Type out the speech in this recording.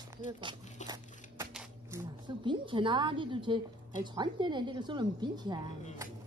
这个。哎呀，收冰钱啦，你都去还穿点嘞，那个收那么冰钱。